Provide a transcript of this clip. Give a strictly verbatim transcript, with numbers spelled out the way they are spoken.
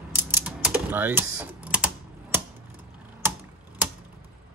Nice.